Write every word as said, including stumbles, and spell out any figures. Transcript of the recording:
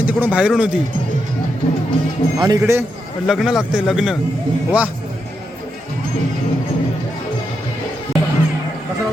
तिकडून बाहेरून होती आणि इकडे लग्न लागतंय, लग्न. वा.